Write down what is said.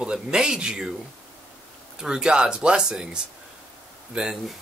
That made you through God's blessings, then